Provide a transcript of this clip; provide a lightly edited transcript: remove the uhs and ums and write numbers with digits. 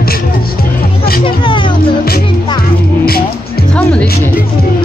이거 책으로 놀고 싶다. 사면 되지.